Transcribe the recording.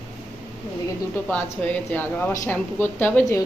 এদিকে 2টো 5 হয়ে গেছে, আবার শ্যাম্পু করতে হবে, যেহেতু।